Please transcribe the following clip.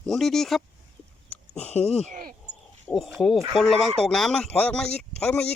หมุนดีๆครับ โอ้โห โอ้โห คนระวังตกน้ำนะ ถอยออกมาอีก ถอยออกมาอีก